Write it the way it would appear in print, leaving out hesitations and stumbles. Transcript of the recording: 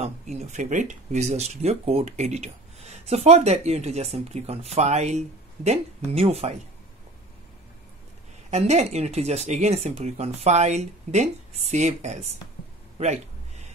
In your favorite Visual Studio Code editor. So for that you need to just simply click on File, then New File, and then you need to just again simply click on File, then Save As, right?